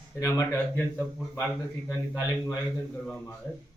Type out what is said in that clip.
તેના માટે અત્યંત સપોર્ટ માર્ગદર્શિકાની તાલીમનું આયોજન કરવામાં આવે.